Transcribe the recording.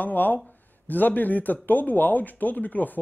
Manual, desabilita todo o áudio, todo o microfone.